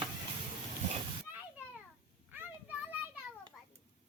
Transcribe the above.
আমি দলাই যাবো বাড়ি।